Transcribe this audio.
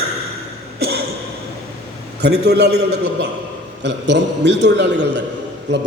ഖനിത്തൊഴിലാളികളുടെ ക്ലബ്ബാണ്, അല്ല, മിൽ തൊഴിലാളികളുടെ ക്ലബ്ബാണ്.